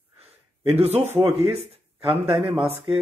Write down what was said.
Wenn du so vorgehst, kann deine Maske